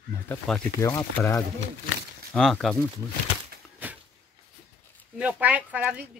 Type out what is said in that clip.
Mata pasto aqui é uma praga. Ah, acaba com tudo. Meu pai falava.